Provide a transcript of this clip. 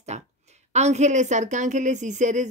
Ángeles, arcángeles y seres